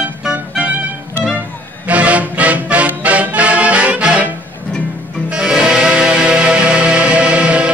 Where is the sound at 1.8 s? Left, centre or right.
Right.